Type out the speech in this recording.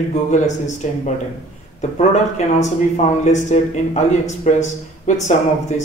Google Assistant button. The product can also be found listed in AliExpress with some of the